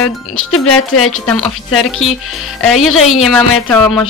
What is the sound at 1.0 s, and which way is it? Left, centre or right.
A woman's voice, centre.